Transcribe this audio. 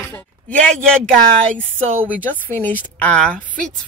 Yeah, guys. So we just finished our Fit.